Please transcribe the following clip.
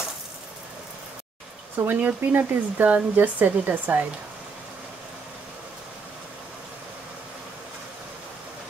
So when your peanut is done, just set it aside.